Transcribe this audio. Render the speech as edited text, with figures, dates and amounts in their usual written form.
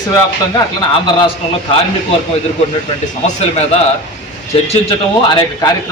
దేశవ్యాప్తంగా అట్లనే ఆంధ్ర రాష్ట్రంలో కార్మిక వర్గం ఎదుర్కొన్నటువంటి సమస్యల మీద చర్చించటము, అనేక కార్యక్రమాలు.